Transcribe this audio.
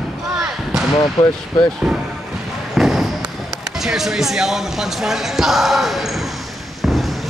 Come on, push, push. Tears her ACL on the punch front.